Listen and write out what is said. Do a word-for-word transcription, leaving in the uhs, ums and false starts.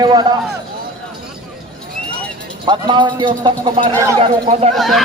విజయవాడ పద్మావతి ఉత్తమ్ కుమార్ రెడ్డి గారు కోదాడ.